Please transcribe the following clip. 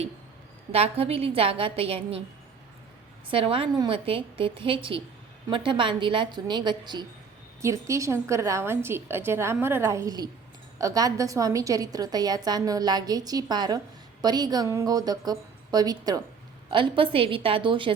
दाखविली जागा तयांनी. सर्वानुमते तेथेची मठ बांधिला चुने गच्ची. कीर्ती शंकररावांची अजरामर राहिली. अगाध स्वामिचरित्र तयाचा न लागेची पार. परी गंगोदक पवित्र. अल्प सेविता दोष.